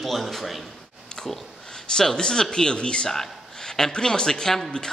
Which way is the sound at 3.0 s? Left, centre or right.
Centre.